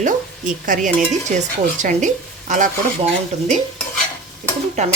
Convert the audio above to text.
ఈ కర్రీ అనేది చేసుకోవచ్చండి, అలా కూడా బాగుంటుంది. ఇప్పుడు టమాటా.